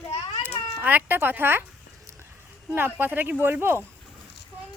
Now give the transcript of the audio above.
আর একটা কথা, না কথাটা কি বলবো?